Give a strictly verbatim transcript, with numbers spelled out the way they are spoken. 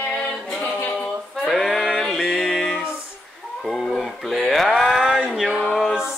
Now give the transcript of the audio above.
Feliz cumpleaños.